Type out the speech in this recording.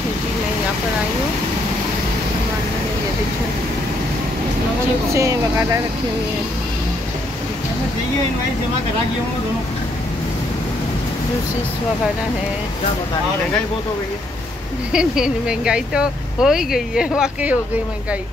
जी मैं यहाँ पर आई हूँ सामान लेने। ये देखिए चिप्सें वगैरह रखी हुई हैं, जमा करा गया हूँ दोनों जूसेस वगैरह है। क्या बता, महंगाई बहुत हो गई है। नहीं, महंगाई तो हो ही गई है, वाकई हो गई महंगाई।